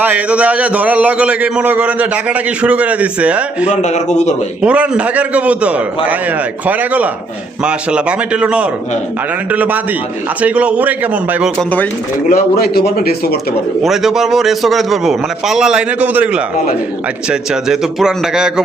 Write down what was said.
ভাই, এ তো দেখা যায় ধরার লগে লগে মনে করেন যে ডাকাডাকি শুরু করে দিছে, হ্যাঁ? পুরান ঢাকার কবুতর ভাই। পুরান ঢাকার কবুতর, হায় হায়, খয়রা গলা, মাশাআল্লাহ। বামে টেলো নর আর ডানে টেলো মাদি। আচ্ছা, এগুলো উড়ে কেমন ভাই বল কন্ত ভাই? এগুলা উড়াইতে পারবেন, রেসও করতে পারবেন। উড়াইতে পারবো, রেসও করাইতে পারবো, মানে পাল্লা লাইনের কবুতর এগুলা। পাল্লা লাইনের কবুতর। আচ্ছা আচ্ছা, যেহেতু পুরান ঢাকায়।